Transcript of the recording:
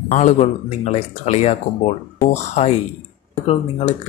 ആളുകൾ നിങ്ങളെ കളിയാക്കുമ്പോൾ go high. ആളുകൾ നിങ്ങളെ.